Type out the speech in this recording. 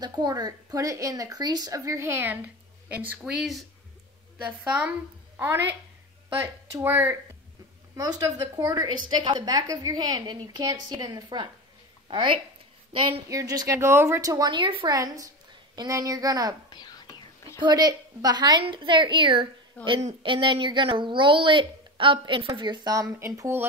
The quarter, put it in the crease of your hand and squeeze the thumb on it, but to where most of the quarter is sticking out the back of your hand and you can't see it in the front. Alright? Then you're just going to go over to one of your friends, and then you're going to put it behind their ear, and then you're going to roll it up in front of your thumb and pull